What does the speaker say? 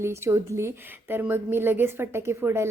शोधली. तर मग मी लगेच फटाके फोडायला.